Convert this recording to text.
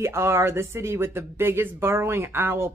We are the city with the biggest burrowing owl.